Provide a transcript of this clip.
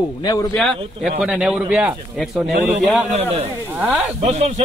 90 રૂપિયા, 190 રૂપિયા, 190 રૂપિયા. હા.